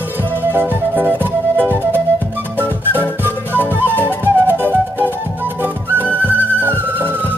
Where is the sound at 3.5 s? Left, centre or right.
Right.